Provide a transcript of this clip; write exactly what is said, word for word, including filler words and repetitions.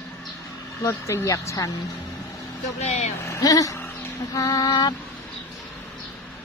รถจะเหยียบฉัน จบแล้ว นะครับ